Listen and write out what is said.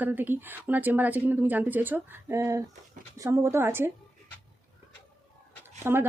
কলকাতাতে কি ওনার চেম্বার আছে কিনা তুমি জানতে চেয়েছো, সম্ভবত আছে। আমার।